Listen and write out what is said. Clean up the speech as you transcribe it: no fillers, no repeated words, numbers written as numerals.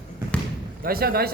Nice shot, nice.